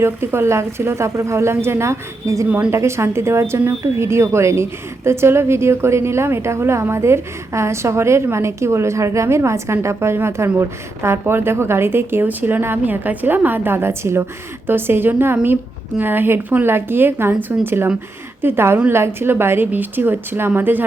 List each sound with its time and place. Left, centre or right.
0.0 s a woman's voice: right